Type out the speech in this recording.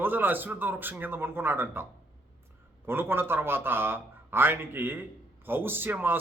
రోజులు అశ్వత్థ వృక్షం కింద పనుకున్నాడంట. పనుకున్న తర్వాత ఆయనకి పౌష్యమాసం.